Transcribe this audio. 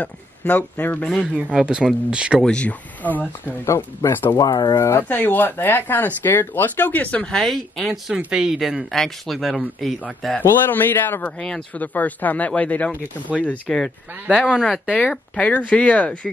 Nope, never been in here. I hope this one destroys you. Oh, that's good. Don't mess the wire up. I tell you what, they got kind of scared. Let's go get some hay and some feed and actually let them eat like that. We'll let them eat out of our hands for the first time. That way they don't get completely scared. That one right there, Tater, she